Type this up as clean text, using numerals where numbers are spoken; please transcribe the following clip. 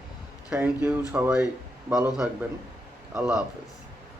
Thank you, সবাই ভালো থাকবেন। আল্লাহ হাফেজ।